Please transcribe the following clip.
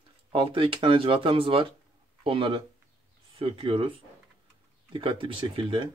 Altta iki tane cıvatamız var. Onları söküyoruz. Dikkatli bir şekilde.